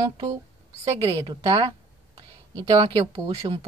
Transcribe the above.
Ponto segredo, tá? Então, aqui eu puxo um